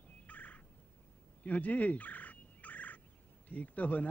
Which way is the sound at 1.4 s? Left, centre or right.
Left.